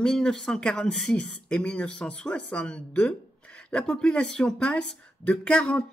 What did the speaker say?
1946 et 1962, la population passe de 40